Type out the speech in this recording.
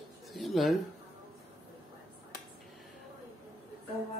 Say hello.